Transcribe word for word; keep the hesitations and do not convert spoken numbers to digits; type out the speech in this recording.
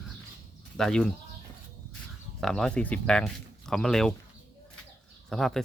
ดายุน สามร้อยสี่สิบ แรง common rail สภาพ